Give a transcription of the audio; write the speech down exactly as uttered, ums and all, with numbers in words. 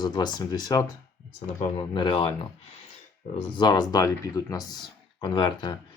За два сімдесят. Це, напевно, нереально. Зараз далі підуть у нас конверти.